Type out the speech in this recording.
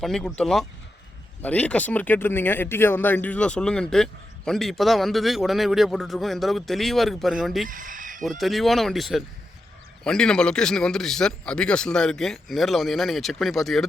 பண்ணி கொடுத்துடலாம். நிறைய கஸ்டமர் கேட்டிருந்தீங்க, எர்டிகா வந்தால் இண்டிவிஜுவலாக சொல்லுங்கன்ட்டு. வண்டி இப்போ தான் வந்தது, உடனே வீடியோ போட்டுட்ருக்கோம். எந்த அளவுக்கு தெளிவாக இருக்குது பாருங்கள் வண்டி. ஒரு தெளிவான வண்டி சார். வண்டி நம்ம லொக்கேஷனுக்கு வந்துருச்சு சார். அபிகாஸில் தான் இருக்குது. நேரில் வந்தீங்கன்னா நீங்கள் செக் பண்ணி பார்த்து எடுத்து.